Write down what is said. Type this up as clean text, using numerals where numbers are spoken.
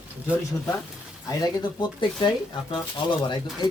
জরি সুতা। আর এটা কিন্তু প্রত্যেকটাই আপনার অল ওভার একদম।